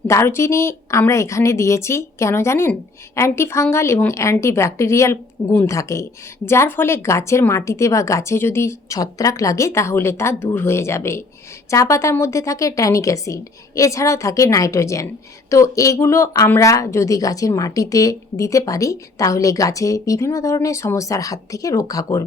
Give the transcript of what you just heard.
দারুচিনি আমরা এখানে দিয়েছি কেন জানেন? অ্যান্টিফাঙ্গাল এবং অ্যান্টিব্যাকটেরিয়াল গুণ থাকে, যার ফলে গাছের মাটিতে বা গাছে যদি ছত্রাক লাগে তাহলে তা দূর হয়ে যাবে। চা পাতার মধ্যে থাকে ট্যানিক অ্যাসিড, এছাড়াও থাকে নাইট্রোজেন। তো এগুলো আমরা যদি গাছের মাটিতে দিতে পারি তাহলে গাছে বিভিন্ন ধরনের সমস্যার হাত থেকে রক্ষা করবে।